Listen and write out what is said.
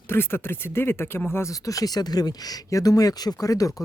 339, так я могла за 160 гривень. Я думаю, якщо в коридор, коли